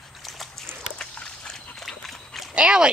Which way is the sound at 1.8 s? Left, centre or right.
Centre.